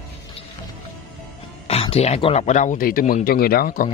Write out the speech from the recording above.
Thì ai có lộc ở đâu thì tôi mừng cho người đó, còn.